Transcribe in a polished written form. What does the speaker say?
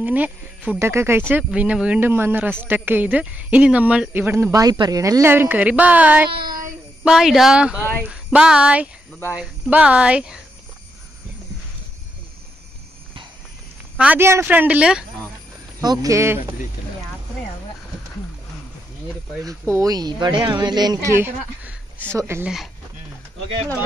അങ്ങനെ ഫുഡൊക്കെ കഴിച്ച് പിന്നെ വീണ്ടും വന്ന് റെസ്റ്റൊക്കെ ചെയ്ത് ഇനി നമ്മൾ ഇവിടുന്ന് ബൈ പറയണം. എല്ലാവരും കയറി ബൈ ബൈ ഡാ, ബൈ ബൈ. ആദ്യമാണ് ഫ്രണ്ടില്. ഓക്കെ. ഓ, ഇവിടെയാണല്ലേ എനിക്ക് സോ അല്ലേ.